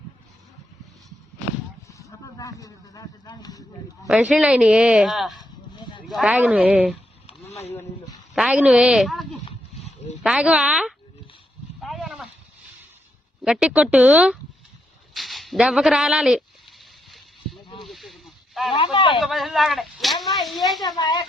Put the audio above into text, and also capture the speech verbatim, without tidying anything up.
మనుషులు అయినాయే. తాగినవే, తాగినవే, తాగవా? గట్టి కొట్టు, దెబ్బకు రాలాలి.